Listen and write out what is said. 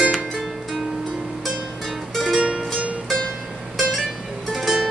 (no speech)